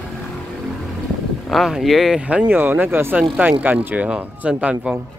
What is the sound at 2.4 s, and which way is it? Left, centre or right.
Speech, right.